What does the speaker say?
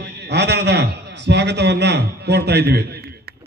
ಆದರದ ಸ್ವಾಗತವನ್ನ ಕೋರ್ತಾ ಇದ್ದೀವಿ.